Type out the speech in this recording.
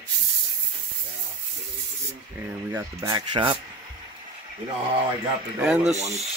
And we got the back shop. You know how I got the and the